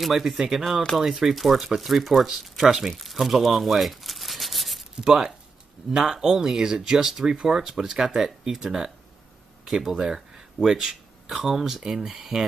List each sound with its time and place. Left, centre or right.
0.0 s speech: centre
2.9 s rub: centre
5.0 s speech: centre